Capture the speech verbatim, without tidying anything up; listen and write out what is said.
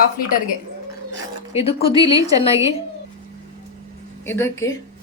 Half ಲೀಟರ್ಗೆ. ಇದು ಕುದೀಲಿ ಚೆನ್ನಾಗಿ. ಇದಕ್ಕೆ.